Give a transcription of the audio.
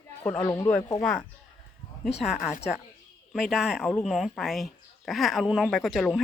คนเอาลงด้วย เพราะว่า นิชาอาจจะ ไม่ได้เอาลูกน้องไป แต่ถ้าเอาลูกน้องไปก็จะลง